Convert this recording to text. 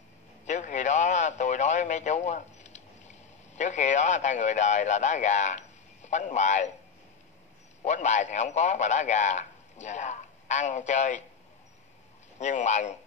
Trước khi đó tôi nói mấy chú á, trước khi đó ta người đời là đá gà, quánh bài. Quánh bài thì không có mà đá gà. Dạ. Ăn chơi nhưng mần.